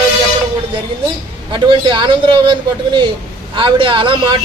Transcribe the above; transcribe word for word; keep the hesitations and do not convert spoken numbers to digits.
చెప్పడం కూడా జరిగింది. అటువంటి ఆనందరావు గారిని పట్టుకుని ఆవిడ అలా మాట.